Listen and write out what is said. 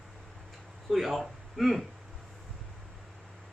คุยเอา